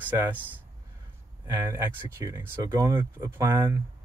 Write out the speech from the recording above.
Success and executing. So going with a plan.